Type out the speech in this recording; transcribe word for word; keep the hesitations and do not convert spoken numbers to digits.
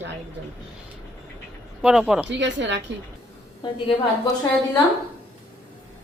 পড়ো পড়ো। ঠিক আছে, রাখি। ওইদিকে ভাত বসায় দিলাম।